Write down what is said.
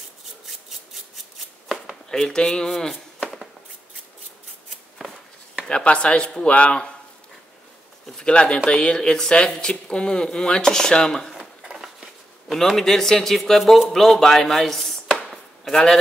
Aí ele tem a passagem pro ar, ó. Ele fica lá dentro. Aí ele serve tipo como um anti-chama. O nome dele científico é Blow By, mas a galera